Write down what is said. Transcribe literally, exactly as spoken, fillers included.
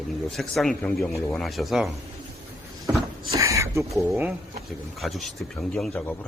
요 색상 변경을 원하셔서 싹 뜯고 지금 가죽 시트 변경 작업을.